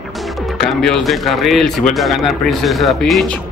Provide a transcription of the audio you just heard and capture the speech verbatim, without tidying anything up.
Cambios de carril, si vuelve a ganar Princesa Peach.